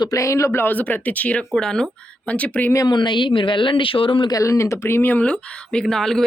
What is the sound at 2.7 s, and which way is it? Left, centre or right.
Speech, left.